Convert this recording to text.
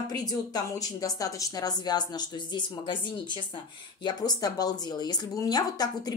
Придет там очень достаточно развязно, что здесь в магазине, честно, я просто обалдела. Если бы у меня вот так вот